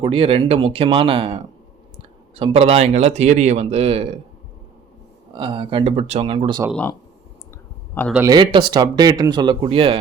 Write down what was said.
கூடிய ரெண்டு முக்கியமான சம்பிரதாயங்களை, தியரியை வந்து கண்டுபிடிச்சவங்கன்னு கூட சொல்லலாம். அதோட லேட்டஸ்ட் அப்டேட்டுன்னு சொல்லக்கூடிய.